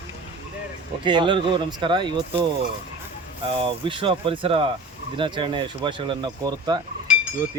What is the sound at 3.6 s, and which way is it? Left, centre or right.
Speech, right.